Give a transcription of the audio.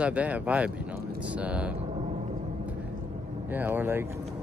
That vibe, you know, it's yeah, or like.